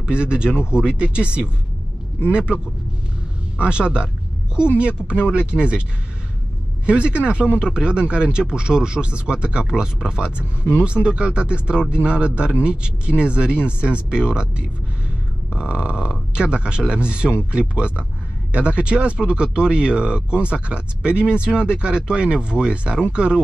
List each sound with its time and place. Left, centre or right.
0.0 s speech: right
6.9 s speech: right